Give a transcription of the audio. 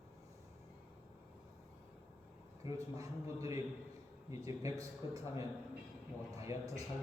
그리고 좀 많은 분들이 이제 백스쿼트 하면 뭐 다이어트 살.